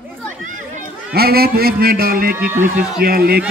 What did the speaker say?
हलवा post में डालने की कोशिश किया, लेकिन।